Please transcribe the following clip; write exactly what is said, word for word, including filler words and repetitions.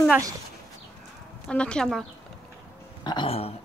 Nest on the camera.